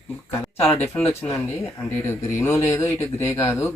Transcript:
Colour చాలా different వచ్చిందండి. అంటే ఇటు గ్రీను లేదు, ఇటు గ్రే కాదు.